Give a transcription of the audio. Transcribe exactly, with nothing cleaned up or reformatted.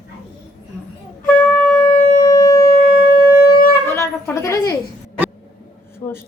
Photo তুলেছিস?